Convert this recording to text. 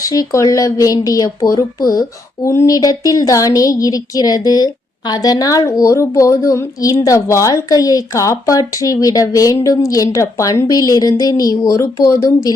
கொள்ள வேண்டிய பொறுப்பு உன்னிடத்தில் தானே இருக்கிறது. அதனால் ஒருபோதும் இந்த வாழ்க்கையை காப்பாற்றிவிட வேண்டும் என்ற பண்பிலிருந்து நீ ஒருபோதும்.